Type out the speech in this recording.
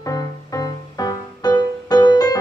(no speech)